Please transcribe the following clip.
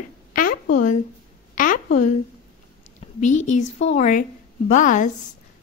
Apple, apple. B is for bus.